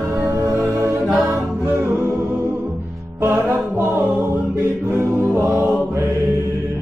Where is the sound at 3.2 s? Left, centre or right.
Right.